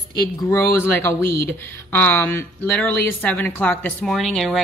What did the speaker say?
It grows like a weed. Literally it's 7 o'clock this morning, and right